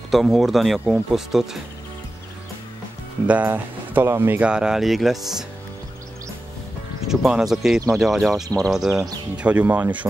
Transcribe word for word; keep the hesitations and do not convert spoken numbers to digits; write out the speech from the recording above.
Szoktam hordani a komposztot, de talán még ára elég lesz. És csupán ez a két nagy ágyás marad így hagyományosan.